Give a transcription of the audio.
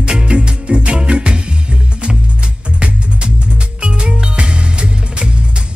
(no speech)